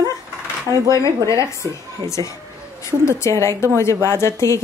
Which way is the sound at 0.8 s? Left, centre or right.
Left.